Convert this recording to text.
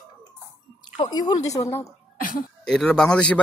Oh, you hold this one now. এটা হলো বাংলাদেশি।